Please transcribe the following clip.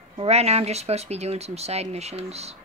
Well, right now I'm just supposed to be doing some side missions.